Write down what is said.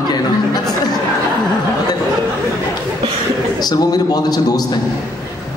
कहना। सर वो मेरे बहुत अच्छे दोस्त हैं।